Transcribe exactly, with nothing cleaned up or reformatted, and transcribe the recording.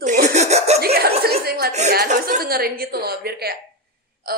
Jadi kayak harus sering-sering latihan, habis itu dengerin gitu loh, biar kayak.